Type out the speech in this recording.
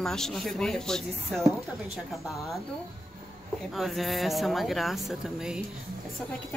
Macho na Chegou frente. Reposição, também tinha acabado. Reposição. Olha, essa é uma graça também. Essa daqui.